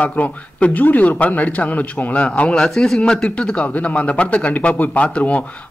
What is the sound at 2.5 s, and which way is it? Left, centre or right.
A man's voice, centre.